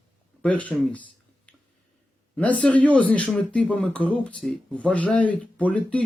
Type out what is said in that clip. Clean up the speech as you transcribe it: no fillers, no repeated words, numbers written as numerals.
Перше місце. Найсерйознішими типами корупції вважають політичну.